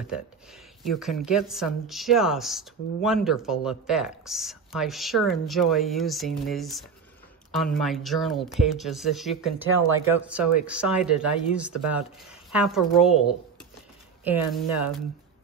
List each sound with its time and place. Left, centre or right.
0.0 s a woman's voice: centre
14.2 s a woman's voice: centre